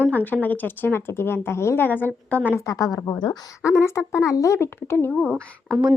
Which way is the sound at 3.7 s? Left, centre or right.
Left.